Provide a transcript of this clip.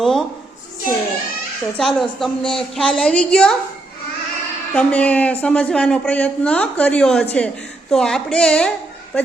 છે. તો ચાલો, તમને ખ્યાલ આવી ગયો? તમે સમજવાનો પ્રયત્ન કર્યો છે, તો આપણે.